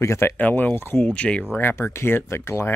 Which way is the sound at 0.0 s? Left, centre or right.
Left.